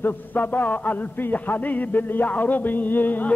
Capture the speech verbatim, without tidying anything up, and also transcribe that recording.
الصبا في حليب اليعربي.